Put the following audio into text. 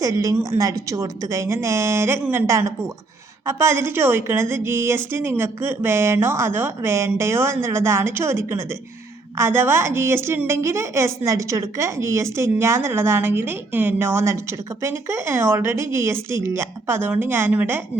Selling എന്നടിച്ചു കൊടുത്തു കഴിഞ്ഞാൽ നേരെ ഇങ്ങോട്ടാണ് പോവുക. അപ്പോൾ അതിൽ ചോദിക്കണത് GST നിങ്ങൾക്ക് വേണോ അതോ വേണ്ടയോ എന്നുള്ളതാണ് ചോദിക്കുന്നത്. അഥവാ GST ഉണ്ടെങ്കിൽ യെസ് എന്നടിച്ചു കൊടുക്കുക, GST ഇല്ല എന്നുള്ളതാണെങ്കിൽ നോ എന്നടിച്ചു കൊടുക്കുക. അപ്പോൾ എനിക്ക് ഓൾറെഡി GST ഇല്ല, അപ്പോൾ അതുകൊണ്ട് ഞാനിവിടെ.